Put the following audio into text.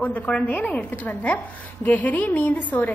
இந்த குழந்தைய நான் எடுத்துட்டு வந்தேன். கெஹரி நீந்து சோ.